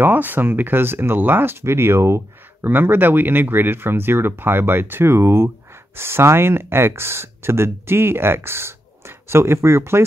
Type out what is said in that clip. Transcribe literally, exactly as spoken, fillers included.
Awesome, because in the last video, remember that we integrated from zero to pi by two sine x to the dx. So if we replace